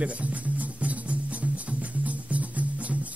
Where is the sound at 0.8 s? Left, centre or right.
Right.